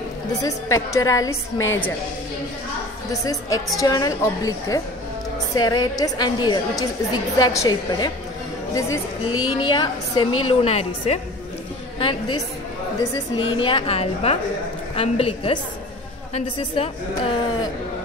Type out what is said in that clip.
This is pectoralis major. This is external oblique, serratus anterior, which is zigzag shaped. This is linea semilunaris, and this is linea alba, umbilicus, and this is the